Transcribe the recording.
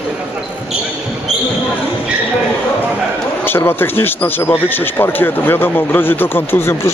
Przerwa techniczna, trzeba wytrzeć parkiet, wiadomo, grozi to kontuzją.